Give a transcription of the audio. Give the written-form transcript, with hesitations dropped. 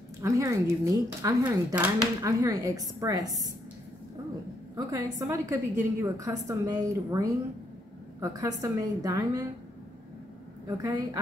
I'm hearing unique. I'm hearing diamond. I'm hearing express. Oh, okay. Somebody could be getting you a custom-made ring, a custom-made diamond. Okay.